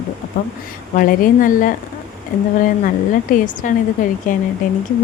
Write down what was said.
അപ്പം വളരെ നല്ല, എന്താ പറയുക, നല്ല ടേസ്റ്റാണ് ഇത് കഴിക്കാനായിട്ട്. എനിക്ക്.